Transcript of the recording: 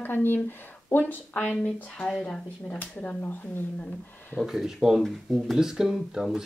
Nehmen und ein Metall darf ich mir dafür dann noch nehmen. Okay, ich baue einen Obelisken. Da muss